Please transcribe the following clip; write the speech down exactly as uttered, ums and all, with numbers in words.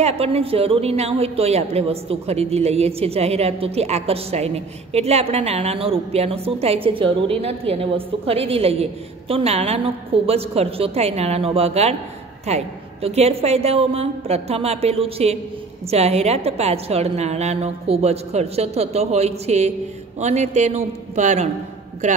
આપણને જરૂરી ના હોય તોય આપણે વસ્તુ ખરીદી લઈએ છીએ જાહેરાતોથી આકર્ષાઈને, એટલે આપણા નાણાંનો, રૂપિયાનો શું થાય છે? જરૂરી નથી અને વસ્તુ ખરીદી લઈએ તો નાણાંનો ખૂબ જ ખર્ચો થાય, નાણાંનો બગાડ થાય. તો ગેરફાયદાઓમાં પ્રથમ આપેલું છે, જાહેરાત પાછળ નાણાંનો ખૂબ જ ખર્ચો થતો હોય છે અને તેનું ભારણ.